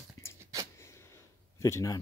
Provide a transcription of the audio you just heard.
59.